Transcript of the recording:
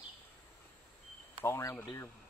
Following around the deer,